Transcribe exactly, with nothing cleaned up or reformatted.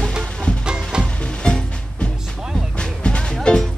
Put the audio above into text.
Smiling too.